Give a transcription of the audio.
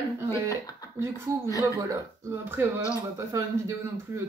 Ouais. Du coup, bon bah voilà. Après, voilà, on va pas faire une vidéo non plus.